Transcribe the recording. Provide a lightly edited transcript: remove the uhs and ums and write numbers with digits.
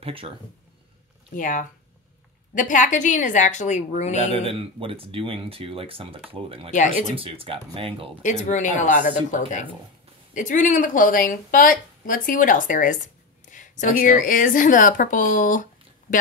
Picture. Yeah. The packaging is actually ruining. Rather than what it's doing to, like, some of the clothing. Like, her swimsuit's got mangled. It's ruining a lot of the clothing. Careful. It's ruining the clothing, but let's see what else there is. So here is the purple.